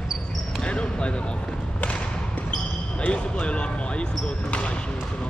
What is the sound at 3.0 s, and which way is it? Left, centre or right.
Speech, left.